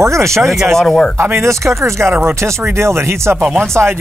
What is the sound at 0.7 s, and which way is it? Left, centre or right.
Speech, centre.